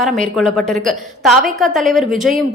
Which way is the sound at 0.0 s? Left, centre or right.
Centre.